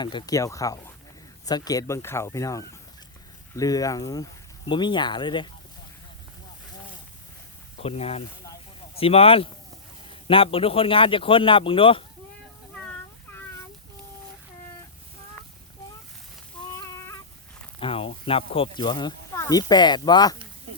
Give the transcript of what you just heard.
นั่นก็เกี่ยวข้าว สังเกตเบิ่งข้าวพี่น้อง เหลือง บ่มีหญ้าเลยเด้ คนงาน ซีมอน นับเบิ่งดูคนงานจักคน นับเบิ่งดู หนึ่ง สอง สาม สี่ ห้า หก เจ็ด แปด อ้าว นับครบอยู่บ่ ฮะ มีแปดบ่